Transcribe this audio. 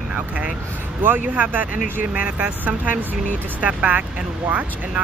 Okay? While you have that energy to manifest, sometimes you need to step back and watch and not